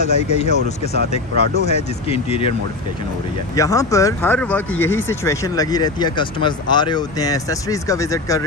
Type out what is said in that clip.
लगाई गई है और उसके साथ एक प्राडो है जिसकी इंटीरियर मॉडिफिकेशन हो रही है। यहाँ पर हर वक्त यही सिचुएशन लगी रहती है, कस्टमर्स आ रहे होते हैं, एसेसरीज का विजिट कर रहे